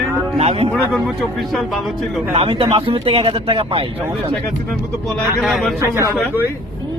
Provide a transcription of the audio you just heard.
মনে করবো 24 সাল ভালো ছিল। আমি তো মাসুমের থেকে 1000 টাকা পাই, সমস্যা নেই। শেখ হাসিনার মতো পলায় গেলে আমার সমস্যা। কই।